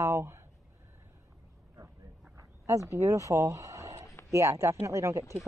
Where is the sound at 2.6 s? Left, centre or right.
Right.